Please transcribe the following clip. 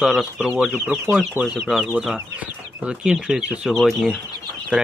Зараз проводжу пропойку, ось якраз вода закінчується сьогодні.